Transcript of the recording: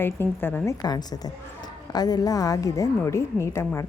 Lightning ಥರನೇ ಕಾಣಿಸುತ್ತೆ. ಅದೆಲ್ಲ ಆಗಿದೆ ನೋಡಿ, ನೀಟಾಗಿ.